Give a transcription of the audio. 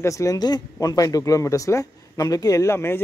மீட்டர்ஸ்லேருந்து 1.2 கிலோமீட்டர்ஸில் நம்மளுக்கு எல்லா மேஜர்.